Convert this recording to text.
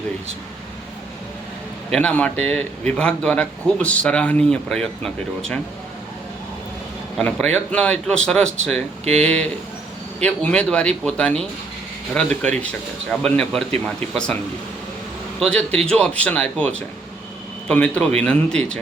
ગઈ છે. એના માટે વિભાગ દ્વારા ખૂબ સરાહનીય પ્રયત્ન કર્યો છે અને પ્રયત્ન એટલો સરસ છે કે એ ઉમેદવારી પોતાની રદ કરી શકે છે આ બંને ભરતીમાંથી પસંદગી. તો જે ત્રીજો ઓપ્શન આપ્યો છે, તો મિત્રો, વિનંતી છે.